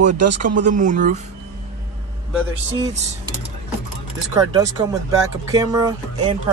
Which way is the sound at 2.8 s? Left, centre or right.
Centre.